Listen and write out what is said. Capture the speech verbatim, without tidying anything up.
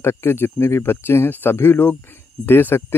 तक के जितने भी बच्चे हैं सभी लोग दे सकते।